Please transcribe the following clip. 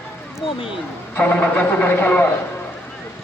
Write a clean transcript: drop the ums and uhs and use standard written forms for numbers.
মমিন। 6 নম্বর জার্সিধারী খেলোয়াড়।